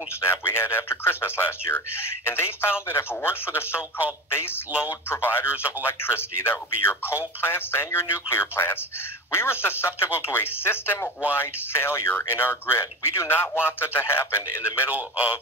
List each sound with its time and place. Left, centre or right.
0.2 s speech: left
12.7 s speech: left